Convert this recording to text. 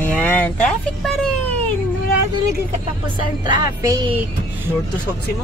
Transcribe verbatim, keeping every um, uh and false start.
Ayan, traffic pa rin. Wala talagang katapusan traffic. North to south si.